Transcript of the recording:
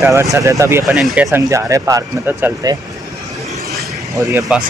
Cover चल रहे तो अभी अपन इनके संग जा रहे हैं पार्क में, तो चलते हैं। और ये बस।